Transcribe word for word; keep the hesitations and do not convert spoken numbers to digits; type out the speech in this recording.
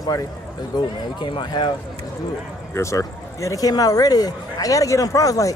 Everybody, let's go, man. We came out half. Let's do it. Yes, sir. Yeah, they came out ready. I gotta get them props. Like,